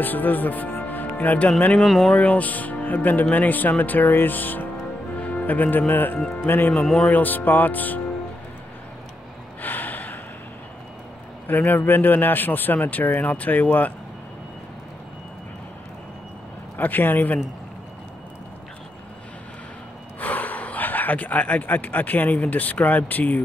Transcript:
You know, I've done many memorials. I've been to many cemeteries. I've been to many memorial spots. But I've never been to a national cemetery, and I'll tell you what, I can't even describe to you.